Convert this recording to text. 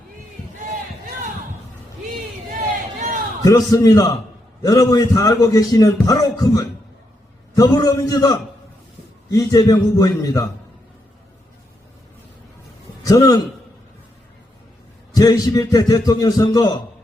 그렇습니다. 여러분이 다 알고 계시는 바로 그분, 더불어민주당 이재명 후보입니다. 저는 제21대 대통령 선거